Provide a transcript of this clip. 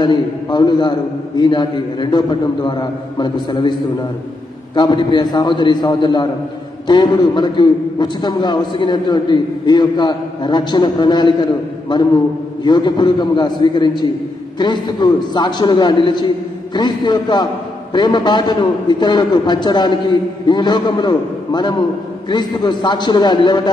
అని పౌలు గారు ఈనాటి రెండో పట్టణం ద్వారా మనకు సెలవిస్తున్నారు. కాబట్టి ప్రియ సహోదరి సహోదరులారా, దేవుడు మనకు ఉచితంగా ఒసగినటువంటి ఈ యొక్క రక్షణ ప్రణాళికను మనము యోగ్యపూర్వకంగా స్వీకరించి క్రీస్తుకు సాక్షులుగా నిలిచి క్రీస్తు యొక్క ప్రేమ బాటను ఇతరులకు పంచడానికి ఈ లోకంలో మనము క్రీస్తుకు సాక్షులుగా నిలవటానికి.